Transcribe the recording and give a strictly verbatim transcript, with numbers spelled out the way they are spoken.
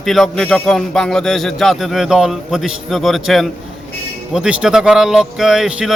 লগ্নে যখন বাংলাদেশ জাতীয় দল প্রতিষ্ঠিত করেছেন, প্রতিষ্ঠিত করার লক্ষ্যে ছিল।